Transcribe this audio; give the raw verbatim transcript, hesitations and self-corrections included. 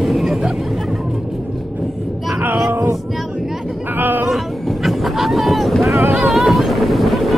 Uh-oh. Sneller, hè? Uh-oh. Uh-oh.